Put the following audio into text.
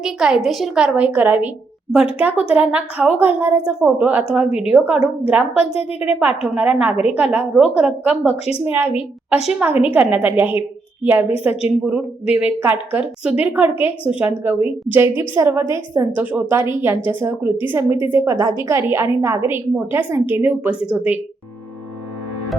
कायदेशीर कारवाई करावी. भटक्या कुत्र्यांना खाऊ घालणाऱ्याचा फोटो अथवा व्हिडिओ काढून ग्रामपंचायतीकडे पाठवणाऱ्या नागरिकाला रोख रक्कम बक्षीस मिळावी, अशी मागणी करण्यात आली आहे. यावेळी सचिन बुरुड, विवेक काटकर, सुधीर खडके, सुशांत गवळी, जयदीप सरवदे, संतोष ओतारी यांच्यासह कृती समितीचे पदाधिकारी आणि नागरिक मोठ्या संख्येने उपस्थित होते.